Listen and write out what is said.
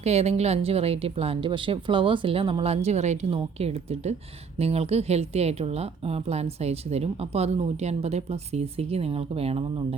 ഏതെങ്കിലും 5 variety plant, പക്ഷേ flowers ഇല്ല. നമ്മൾ 5 വെറൈറ്റി നോക്കിയെടുത്തിട്ട് നിങ്ങൾക്ക് ഹെൽത്തി ആയിട്ടുള്ള പ്ലാന്റ്സ് അയച്ചു തരും. അപ്പോൾ അത് 150 പ്ലസ് CCക്ക് നിങ്ങൾക്ക് വേണമെന്നുണ്ടെങ്കിൽ.